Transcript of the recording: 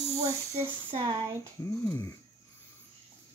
With this side.